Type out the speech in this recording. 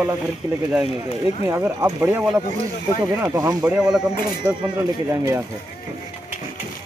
वाला खरीद के लेके जाएंगे। एक नहीं, अगर आप बढ़िया वाला कुकरी बेचोगे ना तो हम बढ़िया वाला कम से कम 10-15 लेके जाएंगे यहाँ से।